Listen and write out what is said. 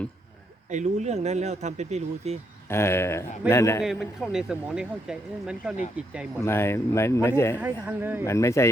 ไอ้รู้เรื่องนั้นแล้วทำเป็นไม่รู้สิ เออ ไม่รู้ นั่นแหละ ไงมันเข้าในสมองในเข้าใจมันเข้าในจิตใจหมด ไม่ใช่ มันคล้ายกันเลย มันไม่ใช่